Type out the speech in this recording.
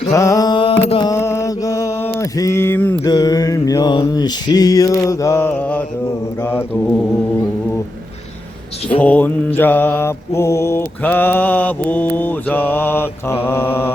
가다가 힘들면 쉬어가더라도 손잡고 가보자.